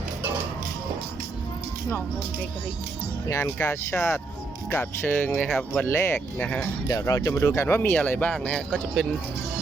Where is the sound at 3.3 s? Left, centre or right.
Left.